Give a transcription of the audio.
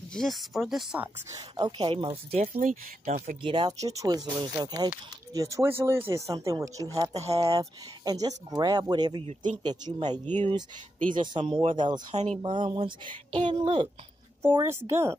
Just for the socks. Okay, most definitely don't forget out your Twizzlers, okay? Your Twizzlers is something what you have to have, and just grab whatever you think that you may use. These are some more of those honey bun ones. And look, Forrest Gump.